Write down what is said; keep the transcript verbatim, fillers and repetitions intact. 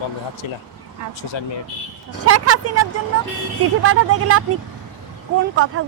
বলতে চাচ্ছি না। আচ্ছা। Social media. Sheikh হাসিনার জন্য চিঠি পাঠাতে গেলে আপনি কোন কথা?